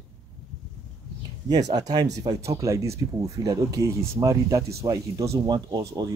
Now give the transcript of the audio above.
Yes, at times if I talk like this, people will feel that, okay, he's married, that is why he doesn't want us, or.